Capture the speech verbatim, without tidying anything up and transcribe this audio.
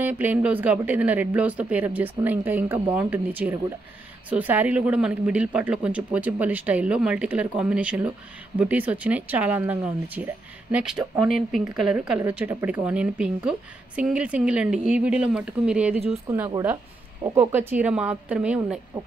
Plain blouse కాబట్టి ఏదైనా red బ్లౌజ్తో pair up చేసుకున్నా ఇంకా ఇంకా బాగుంటుంది చీర కూడా. సో శారీలో కూడా మనకి మిడిల్ పార్ట్లో కొంచెం పోచంపల్లి స్టైల్లో మల్టీ కలర్ కాంబినేషన్లో బుటీస్ వచ్చినాయి. చాలా అందంగా ఉంది చీర. Next onion pink colour. Colour వచ్చేటప్పటికి onion pink, single single అండి. ఈ వీడియోలో మటుకు మీరు ఏది చూసుకున్నా కూడా ఒక్కొక్క చీర మాత్రమే ఉన్నాయి.